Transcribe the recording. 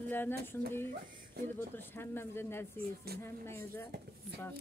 Kunlarni shunday kelib o'tirish hammamizga nasib etsin, hammangizga.